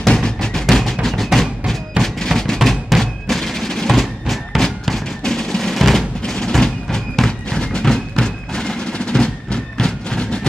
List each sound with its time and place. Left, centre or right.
0.1 s music: centre
2.2 s percussion: centre
4.8 s music: centre